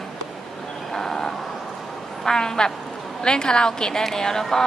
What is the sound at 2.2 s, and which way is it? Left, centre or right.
A woman's voice, centre.